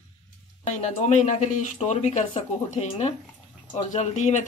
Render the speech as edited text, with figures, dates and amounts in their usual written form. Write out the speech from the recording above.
महीना 2 महीना के लिए स्टोर भी कर सको हो थे इन्हें। और जल्दी में।